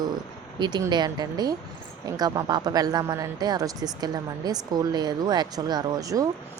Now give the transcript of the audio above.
Eating day అంటండి. ఇంకా మా పాప వెళ్దామని అంటే ఆ రోజు తీసుకెళ్ళామండి. స్కూల్ లేదు యాక్చువల్గా ఆ రోజు.